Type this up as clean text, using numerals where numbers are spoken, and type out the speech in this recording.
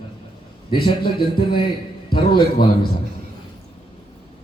देशातल्या जनतेने ठरवलंय, तुम्हाला मी सांगतो.